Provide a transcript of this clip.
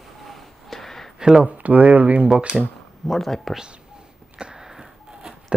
Hello, today I'll be unboxing more diapers.